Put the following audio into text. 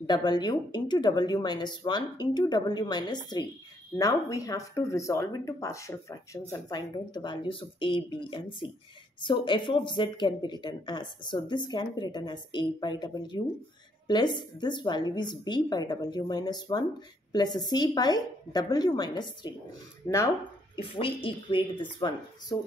W into W minus 1 into W minus 3. Now we have to resolve into partial fractions and find out the values of A, B and C. So f of z can be written as, so this can be written as A by W plus this value is B by W minus 1 plus C by W minus 3. Now if we equate this one, so